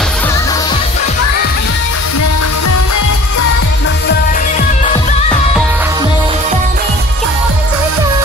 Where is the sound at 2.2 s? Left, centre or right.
Left; by 5.3 s centre.